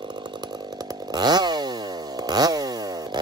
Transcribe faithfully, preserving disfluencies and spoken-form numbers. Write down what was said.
(no speech)